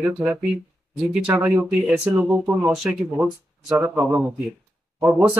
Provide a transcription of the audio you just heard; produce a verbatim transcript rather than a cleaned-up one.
Radiotherapy जिनकी चल रही होती है, ऐसे लोगों को नौशिया की बहुत ज़्यादा प्रॉब्लम होती है और बहुत।